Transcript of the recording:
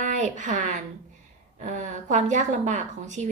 ผ่าน ความยากลำบากของชีวิต